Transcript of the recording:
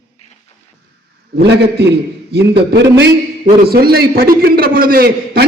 உலகத்தில் இந்த பெருமை ஒரு சொல்லை படிக்கின்ற பொழுதே.